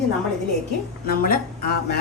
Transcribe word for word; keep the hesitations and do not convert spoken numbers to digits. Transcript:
നമ്മൾ ഇതിലേക്ക് നമ്മൾ ആ.